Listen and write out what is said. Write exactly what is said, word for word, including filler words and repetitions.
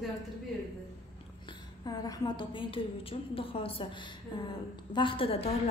O'zgartirib berdi. Rahmat, opa, intervyu uchun. Xudo xohlasa, vaqtida dorilar.